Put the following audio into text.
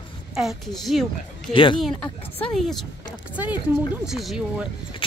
كيجيو كاينين أكثرية المدن تيجيو.